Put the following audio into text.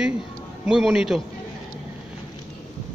Muy bonito.